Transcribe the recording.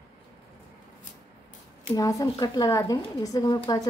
यहाँ से हम कट लगा देंगे, जिससे हमें पता।